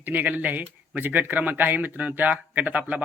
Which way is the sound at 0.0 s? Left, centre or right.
Right.